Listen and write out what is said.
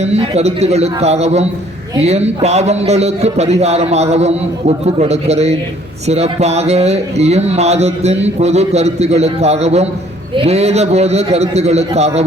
கருத்துகளுக்காகவும் என் பாவங்களுக்கு பரிகாரமாகவும் ஒப்பு கொடுக்கிறேன். சிறப்பாக இம்மாதத்தின் பொது கருத்துகளுக்காகவும் வேத போத கருத்துகளுக்காகவும்.